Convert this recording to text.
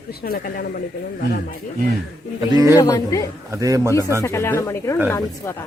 கிருஷ்ணனை கல்யாணம் பண்ணிக்கணும்னு வர மாதிரி இந்த இதுல வந்து அதே மாதிரி ஜீசஸை கல்யாணம் பண்ணிக்கணும்னு நன்ஸ் வராங்க.